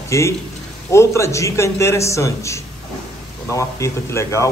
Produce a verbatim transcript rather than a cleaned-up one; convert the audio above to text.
Ok? Outra dica interessante. Vou dar um aperto aqui legal.